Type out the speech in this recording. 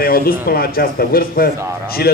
I-au dus până la această vârstă și le